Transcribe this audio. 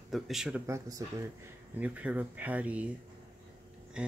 It showed a backlist alert, and you appeared with Patty.